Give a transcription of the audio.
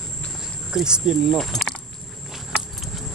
Crispin Noto.